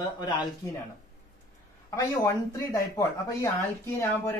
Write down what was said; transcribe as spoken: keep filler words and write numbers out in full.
ഒരു ആൽക്കീനാണ്. അപ്പൊ ഈ one three dipole, അപ്പൊ ഈ ആൽക്കീൻ ആകുമ്പോൾ ഒരു